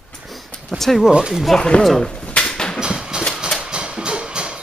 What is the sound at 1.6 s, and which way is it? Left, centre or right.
Speech, left.